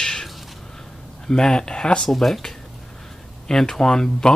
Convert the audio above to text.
Matt Hasselbeck, Antoine.